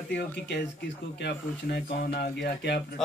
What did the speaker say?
हो कि किसको क्या पूछना है, कौन आ गया, क्या।